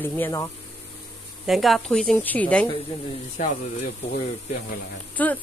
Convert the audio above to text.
里面哦，连给它推进去，连推进去一下子就不会变回来。就是。